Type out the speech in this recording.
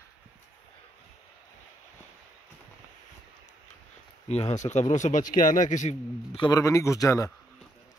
यहाँ से कब्रों से बच के आना, किसी कब्र में नहीं घुस जाना।